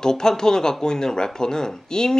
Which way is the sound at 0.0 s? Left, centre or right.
Left.